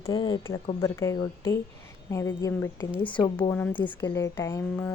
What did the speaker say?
అయితే ఇట్లా కొబ్బరికాయ కొట్టి నైవేద్యం పెట్టింది. సో బోనం తీసుకెళ్ళే టైం.